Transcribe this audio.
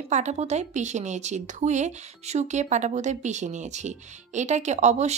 পাটাপোতায় পিষে নিয়েছি, ধুয়ে শুকিয়ে পাটাপোতায় পিষে নিয়েছি। এটাকে অবশ্যই।